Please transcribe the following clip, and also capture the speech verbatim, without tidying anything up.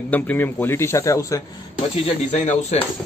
એકદમ premium quality સાથે આવશે. પછી જે ડિઝાઇન આવશે.